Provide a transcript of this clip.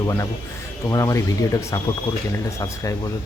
বানাবো। তোমরা আমার এই ভিডিওটাকে সাপোর্ট করো, চ্যানেলটা সাবস্ক্রাইব করো।